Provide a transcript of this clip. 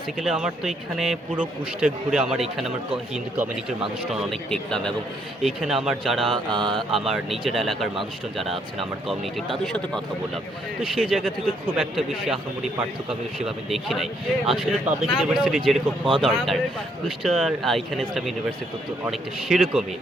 Basically আমার তো এখানে পুরো কুষ্টিয়া ঘুরে আমার এখানে আমার হিন্দু কমিউনিটির মানুষজন অনেক দেখলাম এবং এইখানে আমার যারা আমার নিজের এলাকার মানুষজন যারা আছেন আমার কমিউনিটির, তাদের সাথে কথা বললাম। তো সেই জায়গা থেকে খুব একটা বেশি আহামরি পার্থক্য আমি সেভাবে দেখি নাই। আসলে পাবলিক ইউনিভার্সিটি যেরকম হওয়া দরকার, কুষ্টিয়ার এখানে ইসলামী ইউনিভার্সিটি তো অনেকটা সেরকমই।